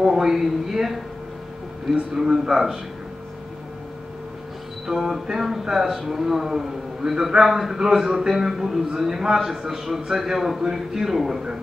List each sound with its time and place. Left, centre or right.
0.0 s speech: centre
2.1 s speech: centre
4.8 s speech: centre